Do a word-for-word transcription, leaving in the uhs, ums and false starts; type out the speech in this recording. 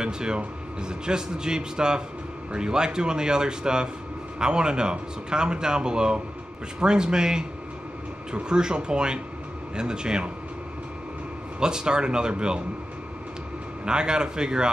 Into? Is it just the Jeep stuff, or do you like doing the other stuff? I wanna know, so comment down below, which brings me to a crucial point in the channel. Let's start another build. And I gotta figure out